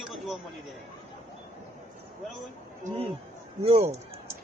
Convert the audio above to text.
જોવા મળી રહે, બરોબર? જો.